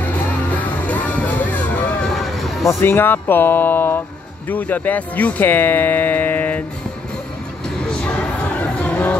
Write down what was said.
For Singapore, do the best you can.